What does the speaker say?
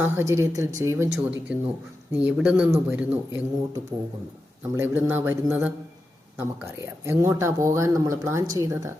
സാഹചര്യത്തിൽ ദൈവം ചോദിക്കുന്നു, നീ എവിടെ നിന്ന് വരുന്നു, എങ്ങോട്ട് പോകുന്നു? നമ്മൾ എവിടെ നിന്നാണ് വരുന്നത് നമുക്കറിയാം. എങ്ങോട്ടാ പോകാൻ നമ്മൾ പ്ലാൻ ചെയ്തത്?